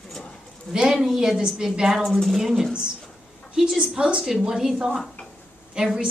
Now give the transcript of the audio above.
Then he had this big battle with the unions. He just posted what he thought every